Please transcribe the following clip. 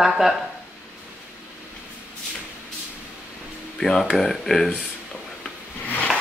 Back up. Bianca is a whip.